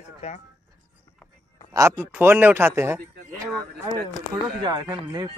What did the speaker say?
आप फोन नहीं उठाते हैं। फोटो खिंचा रहे थे। नहीं।